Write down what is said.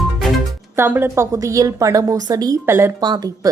தமிழர் பகுதியில் பண மோசடி, பலர் பாதிப்பு.